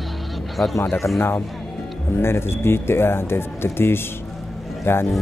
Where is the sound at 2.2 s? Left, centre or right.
Left.